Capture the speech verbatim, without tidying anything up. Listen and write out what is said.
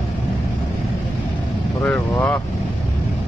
अरे वाह।